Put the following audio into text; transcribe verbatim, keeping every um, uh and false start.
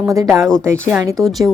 मध्ये डाळ ओतायची आणि तो जे.